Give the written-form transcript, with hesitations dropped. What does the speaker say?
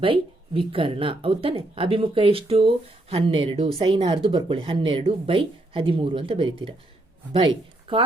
By ವಿಕರ್ಣ, ಹೌದ್ ತಾನೆ? ಅಭಿಮುಖ ಎಷ್ಟು? 12. ಸೈನ್ ಆರ್ದು ಬರ್ಕೊಳ್ಳಿ, 12 ಬೈ 13 ಅಂತ ಬರಿತೀರ. ಬೈ.